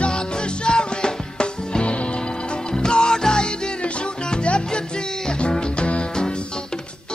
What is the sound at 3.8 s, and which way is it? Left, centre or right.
Music, left.